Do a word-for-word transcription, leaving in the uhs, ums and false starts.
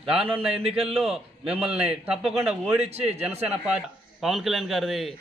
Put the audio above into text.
రానున్న ఎన్నికల్లో మిమ్మల్ని తప్పకుండా ఓడించి జనసేన పార్టీ పవన్ కళ్యాణ్ గారి.